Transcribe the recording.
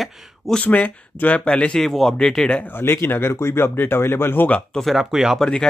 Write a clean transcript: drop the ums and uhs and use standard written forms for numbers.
उसमें जो है पहले से वो अपडेटेड है, लेकिन अगर कोई भी अपडेट अवेलेबल होगा तो फिर आपको यहाँ पर दिखाई।